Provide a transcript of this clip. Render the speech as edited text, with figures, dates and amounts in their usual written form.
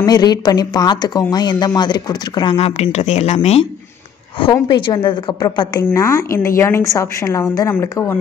எல்லாமே ரீட் பண்ணி பார்த்துக்கோங்க, எந்த மாதிரி கொடுத்துருக்குறாங்க அப்படின்றது எல்லாமே. ஹோம் பேஜ் வந்ததுக்கப்புறம் பார்த்தீங்கன்னா இந்த ஏர்னிங்ஸ் ஆப்ஷனில் வந்து நம்மளுக்கு 1.